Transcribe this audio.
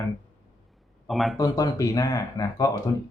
ณต้นปีหน้านะก็อดทน